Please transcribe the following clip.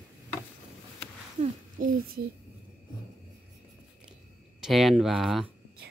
Easy. 10 và.